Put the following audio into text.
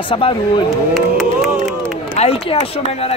Faça barulho. Aí quem achou melhor a